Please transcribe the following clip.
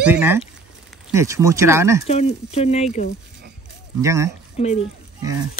ភេទណានេះឈ្មោះច្រើនណា Tornado. អញ្ចឹងហ៎ Maybe. Yeah.